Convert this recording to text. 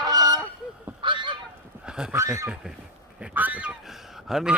Honey.